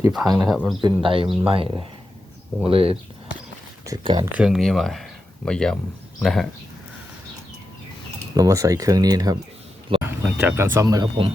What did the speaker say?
ที่พังนะครับ มันเป็นไดมันไหม้เลย ผมก็เลย จัดการเครื่องนี้ มายำนะฮะ เรามาใส่เครื่องนี้นะครับ หลังจากการซ่อมนะครับผม